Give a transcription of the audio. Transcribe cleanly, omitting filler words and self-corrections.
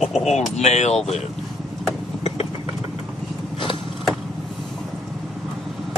Nailed it.